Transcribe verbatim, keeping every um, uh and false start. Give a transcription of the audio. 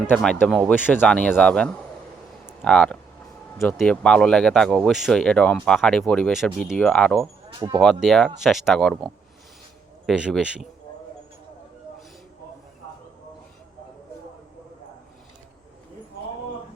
মাধ্যমে অবশ্যই জানিয়ে যাবেন। আর যদি ভালো লেগে থাকে অবশ্যই এরকম পাহাড়ি পরিবেশের ভিডিও আরও উপহার দেওয়ার চেষ্টা করব বেশি বেশি।